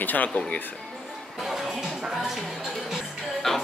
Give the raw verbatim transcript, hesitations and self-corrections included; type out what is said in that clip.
괜찮을까 모르겠어요.